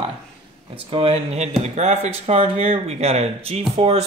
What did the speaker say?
Let's go ahead and head to the graphics card here. We got a GeForce.